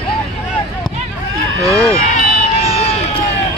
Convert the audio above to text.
Oh.